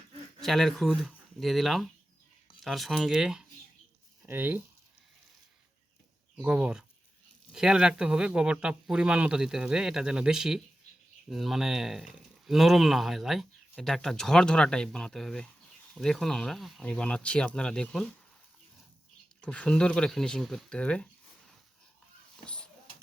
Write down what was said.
চালের খুদ দিয়ে দিলাম, তার সঙ্গে এই গোবর। খেয়াল রাখতে হবে গোবরটা পরিমাণ মতো দিতে হবে, এটা যেন বেশি মানে নরম না হয়ে যায়, এটা একটা ঝরঝরা টাইপ বানাতে হবে। দেখুন আমি বানাচ্ছি, আপনারা দেখুন। খুব সুন্দর করে ফিনিশিং করতে হবে।